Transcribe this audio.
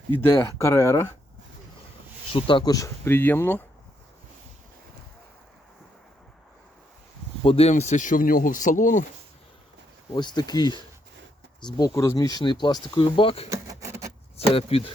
Іде Carrera, що також приємно. Подивимося, що в нього в салону. Ось такий збоку розміщений пластиковий бак. Це під